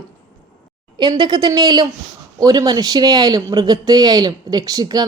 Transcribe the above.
എന്തൊക്കെ തന്നെയായാലും ഒരു മനുഷ്യനെയായാലും മൃഗത്തെയായാലും രക്ഷിക്കുക.